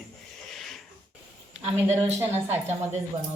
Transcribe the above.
आम्ही दरवर्षी ना साच्यामध्येच बनवतो.